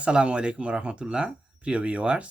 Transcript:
আসসালামু আলাইকুম রহমতুল্লাহ। প্রিয় ভিউয়ার্স,